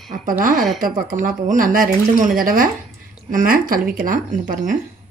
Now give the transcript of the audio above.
அப்போ தான் ரத்த பக்கம்லாம் போகும். நல்லா 2-3 தடவை நம்ம கழுவிக்கலாம். இந்த பாருங்கள்.